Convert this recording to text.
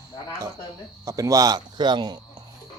เดี๋ยวน้ำมาเติมดิ ก็เป็นว่าเครื่อง